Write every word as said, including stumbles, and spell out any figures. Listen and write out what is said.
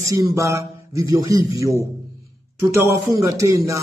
Simba vivyo hivyo, tutawafunga tena.